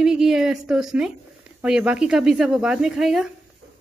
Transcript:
भी किया है वैसे तो उसने, और ये बाकी का पिज़्ज़ा वो बाद में खाएगा।